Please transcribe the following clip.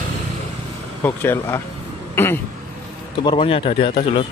Box CLA. Itu perponnya ada di atas lur.